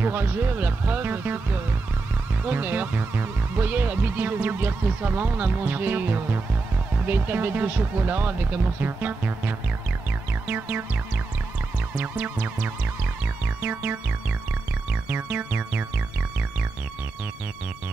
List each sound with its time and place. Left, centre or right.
0.0 s speech: right
2.4 s speech: right
12.0 s speech: right
14.9 s music: right